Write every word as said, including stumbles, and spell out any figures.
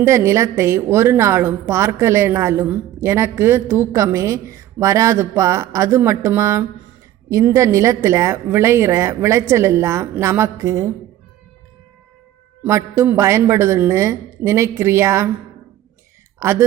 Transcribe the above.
இந்த நிலத்தை ஒரு நாளும் பார்க்கலேனாலும் எனக்கு தூக்கமே வராதுப்பா. அது மட்டுமா? இந்த நிலத்துல விளையிற விளைச்சலெல்லாம் நமக்கு மட்டும் பயன்படுதுன்னு நினைக்கிறியா? அது.